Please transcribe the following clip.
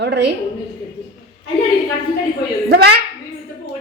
എവിടെ? ഇത് വാ.